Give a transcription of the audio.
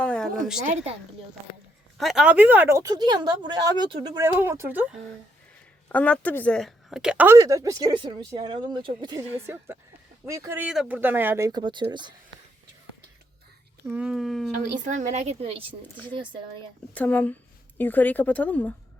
Ayarlamıştı. Nereden biliyordu ayarladı? Hayır, abi vardı, oturdu yanında. Buraya abi oturdu, buraya babam oturdu. Anlattı bize. Abi de 4-5 kere sürmüş yani. Onun da çok bir tecrübesi yok da. Bu yukarıyı da buradan ayarlayıp kapatıyoruz. Ama insanlar merak etmiyor içini. Dışını göster hadi gel. Tamam. Yukarıyı kapatalım mı?